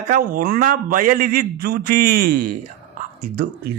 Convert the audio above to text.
ఉన్న బయలిది జూచి. ఇది.